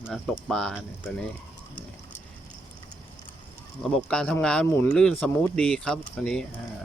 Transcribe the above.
นะตกปลาเนี่ยตัวนี้ ระบบการทำงานหมุนลื่น smooth ดีครับตัวนี้